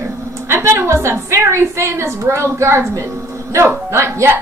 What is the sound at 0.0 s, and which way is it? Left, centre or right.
A woman's voice, right.